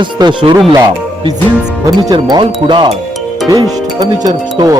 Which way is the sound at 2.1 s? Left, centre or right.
Centre.